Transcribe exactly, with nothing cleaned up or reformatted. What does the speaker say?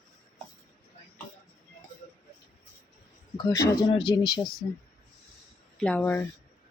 ঘর সাজানোর জিনিস আছে, ফ্লাওয়ার।